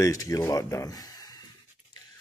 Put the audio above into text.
Days to get a lot done.